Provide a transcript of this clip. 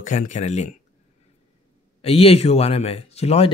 Kɛn kɛn ɛ liŋ. Ɛ Yecu wanɛ mɛ ci lɔcdɛ.